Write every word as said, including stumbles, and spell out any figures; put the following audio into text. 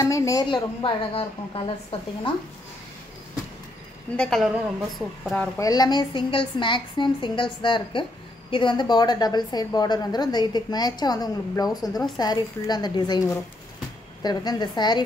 எல்லாமே நேரில் ரொம்ப அழகாக இருக்கும். கலர்ஸ் பார்த்திங்கன்னா இந்த கலரும் ரொம்ப சூப்பராக இருக்கும். எல்லாமே singles, maximum singles தான் இருக்குது. இது வந்து border double side border வந்துடும். இந்த இதுக்கு மேட்சாக வந்து உங்களுக்கு ப்ளவுஸ் வந்துடும். சாரீ ஃபுல்லாக அந்த டிசைன் வரும். இதில் பார்த்தீங்கன்னா இந்த சாரீ.